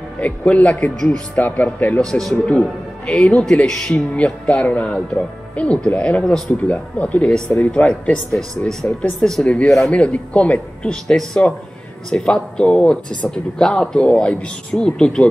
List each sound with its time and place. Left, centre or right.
0.2 s speech: left
2.0 s speech: centre; by 9.0 s left
9.4 s speech: centre